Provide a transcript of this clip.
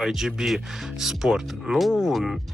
IGB Sport. Ну,